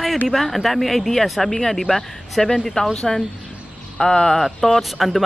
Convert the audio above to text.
Tayo, di ba? Ang daming idea. Sabi nga, di ba? 70,000 thoughts ang